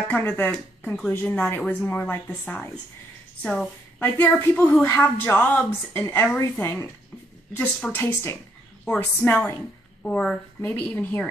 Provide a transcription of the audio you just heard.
I've come to the conclusion that it was more like the size. So, like, there are people who have jobs and everything just for tasting or smelling or maybe even hearing.